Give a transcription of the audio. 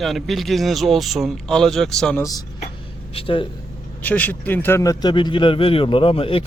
Yani bilginiz olsun, alacaksanız işte çeşitli internette bilgiler veriyorlar ama.